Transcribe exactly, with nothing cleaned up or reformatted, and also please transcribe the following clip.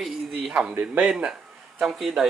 Bị gì hỏng đến main ạ. Trong khi đấy.